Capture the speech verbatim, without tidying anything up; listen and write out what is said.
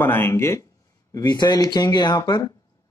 बनाएंगे, विषय लिखेंगे यहाँ पर।